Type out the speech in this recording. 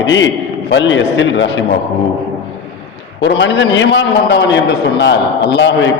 ஃபல் யஸில் ரஹிமஹு. ஒரு மனிதன் ஈமான் கொண்டவன் என்று சொன்னால், அல்லாஹ்வை